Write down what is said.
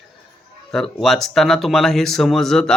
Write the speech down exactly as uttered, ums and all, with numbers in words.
तर वाचताना तुम्हाला हे समजत.